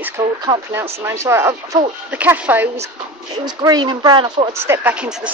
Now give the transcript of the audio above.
It's called, can't pronounce the name, sorry. I thought the cafe was green and brown. I thought I'd step back into the